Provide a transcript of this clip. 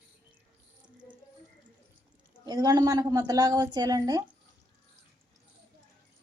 ఇదిగోండి మనకు ముద్దలాగా వచ్చేయాలండి.